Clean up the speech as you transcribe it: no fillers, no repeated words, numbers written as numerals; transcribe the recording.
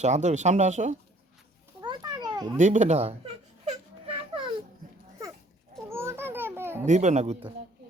আদর, সামনে আসো। দিবে না, দিবে না গুতা।